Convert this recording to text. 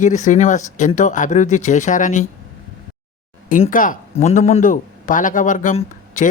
శ్రీనివాస్ ఎంతో అభివృద్ధి చేశారని, ఇంకా ముందు ముందు పాలకవర్గం.